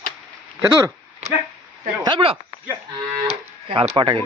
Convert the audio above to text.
चतुर, चल पुढं. चाल पाटा गेली.